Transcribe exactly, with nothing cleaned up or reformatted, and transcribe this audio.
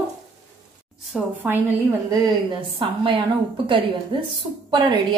So finally வந்து இந்த செம்மையான உப்பு கறி வந்து சூப்பராக ரெடி.